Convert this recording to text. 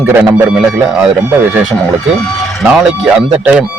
Number மிளகுல அது ரொம்ப விசேஷம் உங்களுக்கு. நாளைக்கு அந்த டைம்.